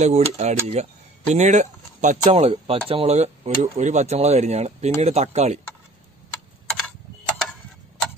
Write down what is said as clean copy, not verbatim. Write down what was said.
കൂടി ആഡ് ചെയ്യുക. പിന്നീട് പച്ചമുളക് ഒരു പച്ചമുളക് അരിഞ്ഞാണ്. പിന്നീട് തക്കാളി.